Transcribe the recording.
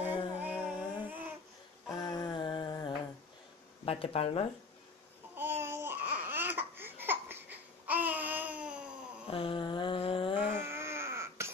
Bate palma.